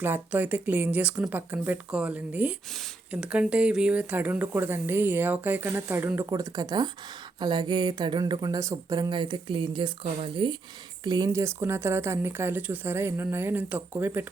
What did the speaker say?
క్లాత్తో అయితే క్లీన్ చేసుకుని పక్కన పెట్టుకోవాలండి. ఎందుకంటే ఇవి తడి ఉండకూడదండి. ఏ ఆవకాయ కన్నా తడి ఉండకూడదు కదా. అలాగే తడి ఉండకుండా శుభ్రంగా అయితే క్లీన్ చేసుకోవాలి. క్లీన్ చేసుకున్న తర్వాత అన్ని కాయలు చూసారా ఎన్ని ఉన్నాయో, నేను తక్కువే.